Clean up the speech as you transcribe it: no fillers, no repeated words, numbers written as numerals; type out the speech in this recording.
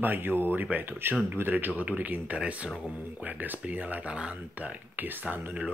Sbaglio, ripeto, ci sono due o tre giocatori che interessano comunque a Gasperini, all'Atalanta, che stanno nel loro.